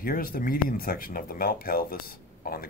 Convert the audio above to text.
Here's the median section of the male pelvis on the